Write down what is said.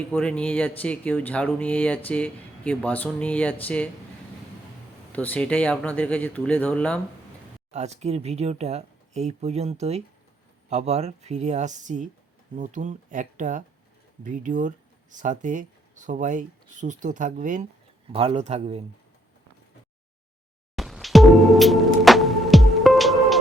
করে নিয়ে যাচ্ছে, কেউ ঝাড়ু নিয়ে যাচ্ছে, কেউ বাসন নিয়ে যাচ্ছে। তো সেটাই আপনাদের কাছে তুলে ধরলাম। আজকের ভিডিওটা এই পর্যন্তই। আবার ফিরে আসছি নতুন একটা ভিডিওর সাথে। সবাই সুস্থ থাকবেন, ভালো থাকবেন।